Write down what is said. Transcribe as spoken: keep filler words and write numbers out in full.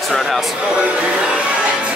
Roadhouse.